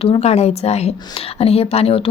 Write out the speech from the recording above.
ओतून काढायचं आहे. आणि हे पाणी ओतून.